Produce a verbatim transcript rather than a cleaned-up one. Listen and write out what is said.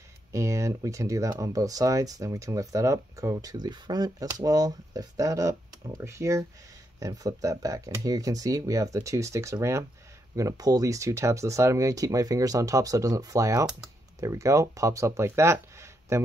And we can do that on both sides. Then we can lift that up, go to the front as well, lift that up over here, and flip that back. And here you can see we have the two sticks of RAM. I'm gonna pull these two tabs to the side. I'm gonna keep my fingers on top so it doesn't fly out. There we go, pops up like that. Then